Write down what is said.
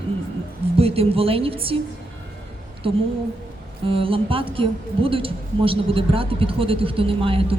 Вбитим в Оленівці. Тому лампадки будуть, можна буде брати, підходити, хто не має.